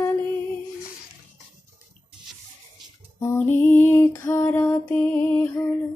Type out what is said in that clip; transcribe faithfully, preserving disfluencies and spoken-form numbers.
অনেক হারাতে হলো।